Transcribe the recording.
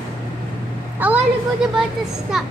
I want to go to bus stop.